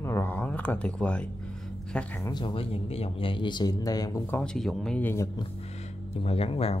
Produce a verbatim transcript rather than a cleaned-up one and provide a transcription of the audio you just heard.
Nó rõ rất là tuyệt vời, khác hẳn so với những cái dòng dây dây xịn. Đây em cũng có sử dụng mấy dây Nhật nữa, nhưng mà gắn vào.